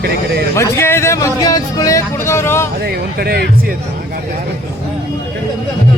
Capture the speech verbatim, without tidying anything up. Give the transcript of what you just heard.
ಮಜ್ಜಿಗೆ ಇದೆ, ಮಜ್ಜಿಗೆ ಹಾಕ್ಸ್ಕೊಳ್ಳಿ ಕುಡ್ದವ್ರು. ಅದೇ ಒಂದ್ ಕಡೆ ಇಡ್ಸಿ.